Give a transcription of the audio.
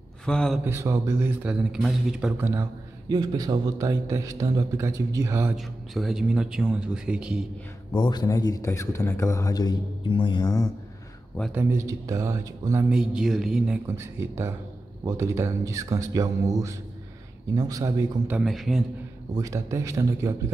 Fala pessoal, beleza? Trazendo aqui mais um vídeo para o canal. E hoje, pessoal, eu vou estar aí testando o aplicativo de rádio, seu Redmi Note 11. Você que gosta, né, de estar escutando aquela rádio ali de manhã, ou até mesmo de tarde, ou na meio-dia ali, né, quando você tá, volta ali, tá no descanso de almoço e não sabe aí como tá mexendo, eu vou estar testando aqui o aplicativo.